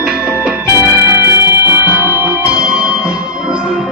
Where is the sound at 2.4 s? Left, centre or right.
Centre.